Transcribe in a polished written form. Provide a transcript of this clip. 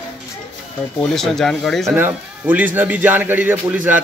તો પોલીસને જાણ કરી છે? અને પોલીસને બી જાણ કરી છે. પોલીસ.